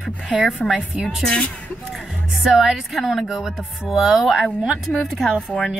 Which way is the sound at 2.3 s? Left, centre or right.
Centre.